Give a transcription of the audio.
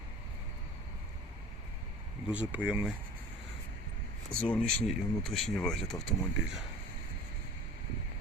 Дуже приємний зовнішній і внутрішній вигляд автомобіля.